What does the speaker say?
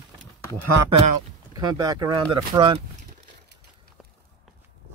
We'll hop out, come back around to the front.